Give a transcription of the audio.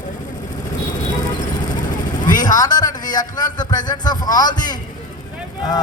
We honor and we acknowledge the presence of all the